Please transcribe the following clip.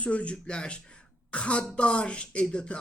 Sözcükler. Kadar edatı.